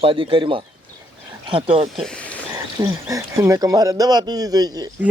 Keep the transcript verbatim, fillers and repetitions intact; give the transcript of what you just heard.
ઉપાધિ કરીમાં. હા તો ઠીક, નકર મારે દવા પીવી જોઈએ.